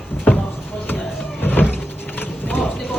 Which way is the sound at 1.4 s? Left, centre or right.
Left.